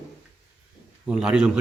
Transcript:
오늘 날이 좀